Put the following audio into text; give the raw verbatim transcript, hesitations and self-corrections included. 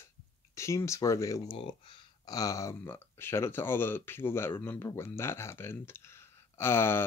Teams were available. Um, shout out to all the people that remember when that happened. Uh,